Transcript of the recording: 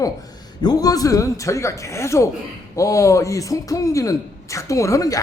요것은 저희가 계속 이 송풍기는 작동을 하는 게.